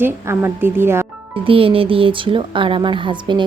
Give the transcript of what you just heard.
আমার দিদি এনে দিয়েছিল আর আমার হাজবেন্ড।